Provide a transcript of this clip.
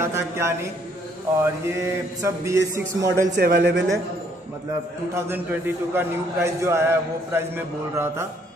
था क्या नहीं। और ये सब BS6 model से अवेलेबल है, मतलब 2022 का न्यू प्राइस जो आया है वो प्राइस मैं बोल रहा था।